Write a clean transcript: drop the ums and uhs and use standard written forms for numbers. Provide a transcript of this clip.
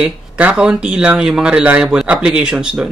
Kakaunti lang yung mga reliable applications doon.